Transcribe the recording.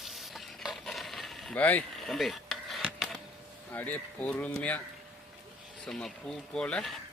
பாய் தம்பி, அப்படியே பொறுமையாக சும்மா பூ போல்.